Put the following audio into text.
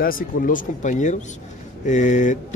Las y con los compañeros.